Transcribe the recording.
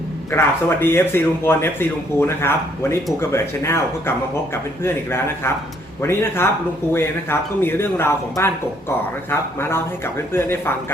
กราบสวัสดี FC ลุงพล FC ลุงภูนะครับ วันนี้ภูกระเบิด Channel ก็กลับมาพบกับเพื่อนๆอีกแล้วนะครับ วันนี้นะครับลุงภูเองนะครับก็มีเรื่องราวของบ้านกกอกนะครับ มาเล่าให้กับเพื่อนๆได้ฟังกัน